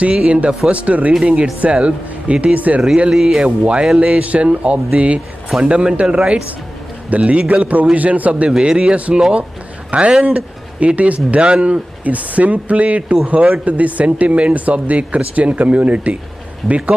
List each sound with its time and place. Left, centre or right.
0.0 s speech: right
3.1 s speech: centre
3.4 s speech: right
8.5 s speech: centre